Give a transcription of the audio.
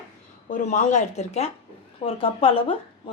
ஒரு மாங்காய் எடுத்திருக்கேன். ஒரு கப் அளவு.